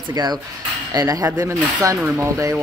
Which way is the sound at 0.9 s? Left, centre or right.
Right.